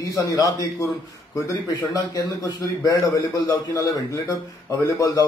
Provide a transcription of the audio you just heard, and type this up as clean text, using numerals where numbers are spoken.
दीस आनी रात एक करून खंय तरी पेशंटाक केन्ना कशें तरी बेड अवेलेबल जावची नाल्यार व्हेंटिलेटर अवेलेबल जावचो.